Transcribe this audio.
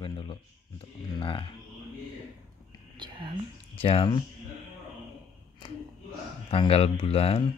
Dulu untuk nah jam, tanggal, bulan.